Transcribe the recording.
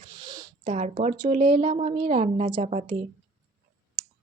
তারপর চলে এলাম আমি রান্না চাপাতে।